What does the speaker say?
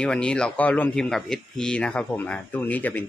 วันนี้เราก็ร่วมทีมกับ SP นะครับผมตู้นี้จะเป็น